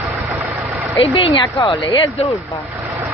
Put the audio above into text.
E bine acolo, e drujba.